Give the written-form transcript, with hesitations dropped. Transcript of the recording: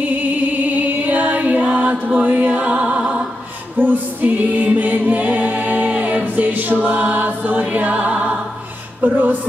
Я твоя, пусти мене, взійшла зоря.